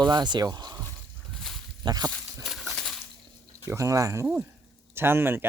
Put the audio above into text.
ลาร์เซลล์ นะครับ อยู่ข้างล่างนู้น ชันเหมือนกัน